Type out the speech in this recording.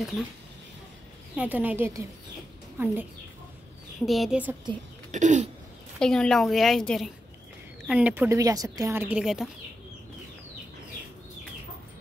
देखना, नहीं तो नहीं देते अंडे, दे दे सकते लेकिन उन लोगों गया इस दे रहे अंडे फूट भी जा सकते हैं अगर गिर गए तो।